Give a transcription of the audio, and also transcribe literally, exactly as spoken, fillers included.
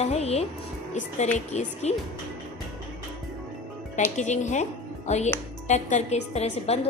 है। ये इस तरह की इसकी पैकेजिंग है और ये टक करके इस तरह से बंद।